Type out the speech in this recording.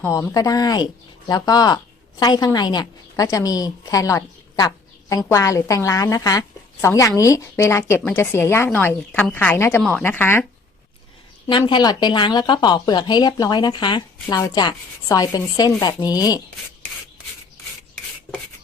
หอมก็ได้ แล้วก็ไส้ข้างในเนี่ยก็จะมีแครอทกับแตงกวาหรือแตงร้านนะคะสองอย่างนี้เวลาเก็บมันจะเสียยากหน่อยทำขายน่าจะเหมาะนะคะ นำแครอทไปล้างแล้วก็ปอกเปลือกให้เรียบร้อยนะคะ เราจะซอยเป็นเส้นแบบนี้